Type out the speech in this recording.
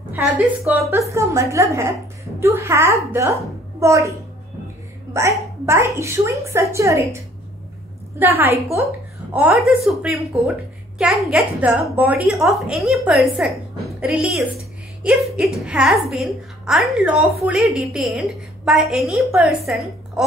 Habeas corpus का मतलब है to have the body. By issuing such a writ, the High Court or the Supreme Court can get the body of any person released if it has been unlawfully detained by any person.